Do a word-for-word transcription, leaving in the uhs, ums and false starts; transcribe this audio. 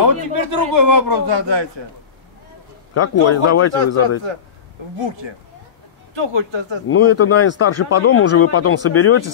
А вот теперь другой вопрос задайте. Какой? Кто Давайте вы задайте. В Буке? Кто хочет остаться? Ну, это, наверное, старший по дому уже вы потом соберете.